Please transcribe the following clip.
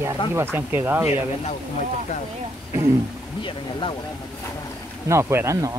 Y arriba se han quedado, ya ven. El agua, como hay pescado. Miren el agua. No, afuera no.